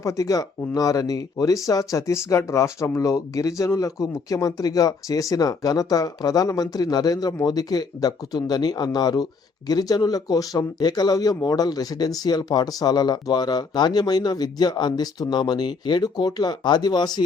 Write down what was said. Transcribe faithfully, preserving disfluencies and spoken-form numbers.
పతిగా ఉన్నారని, ఒరిస్సా, ఛత్తీస్గఢ్ రాష్ట్రంలో గిరిజనులకు ముఖ్యమంత్రిగా చేసిన ఘనత ప్రధానమంత్రి నరేంద్ర మోదీకే దక్కుతుందని అన్నారు. గిరిజనుల కోసం ఏకలవ్య మోడల్ రెసిడెన్షియల్ పాఠశాలల ద్వారా నాణ్యమైన విద్య అందిస్తున్నామని, ఏడు కోట్ల ఆదివాసీ.